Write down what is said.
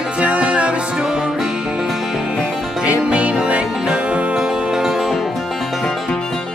Tell another story. Didn't mean to let you know.